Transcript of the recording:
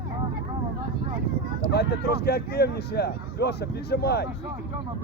Давайте трошки активніше. Льоша, піджимай.